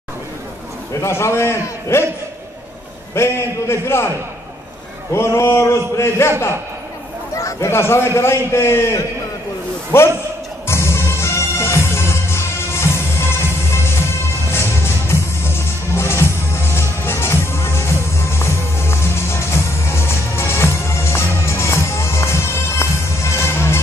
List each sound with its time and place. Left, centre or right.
1.0 s a man's voice: left
3.2 s a man's voice: left
5.1 s a man's voice: left
7.3 s a man's voice: left
9.9 s a man's voice: left
10.7 s music: left